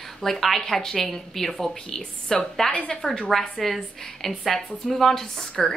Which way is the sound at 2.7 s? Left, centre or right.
Left.